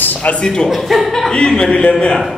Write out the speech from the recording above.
Asito. Hii imenilemea.